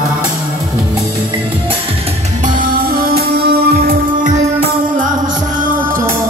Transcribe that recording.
Anh mong làm sao cho.